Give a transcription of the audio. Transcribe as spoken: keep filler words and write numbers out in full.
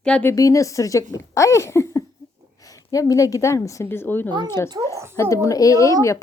Gel bebeğini ısıracak. Ay. Ya Mila gider misin? Biz oyun oynayacağız. Çok Hadi bunu E E mi yap?